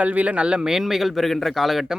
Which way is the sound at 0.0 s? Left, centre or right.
Right.